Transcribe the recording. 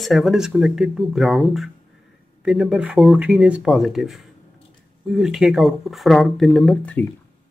7 is connected to ground. Pin number 14 is positive. We will take output from pin number 3.